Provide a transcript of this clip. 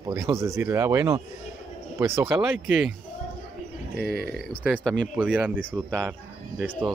Podríamos decir, ¿verdad? Bueno, pues ojalá y que ustedes también pudieran disfrutar de estos.